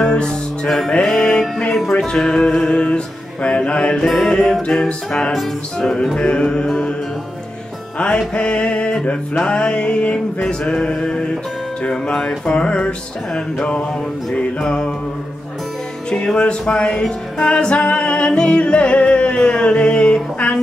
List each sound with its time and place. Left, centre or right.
0.0 s music: left
0.7 s music: centre
8.0 s music: left
16.3 s music: left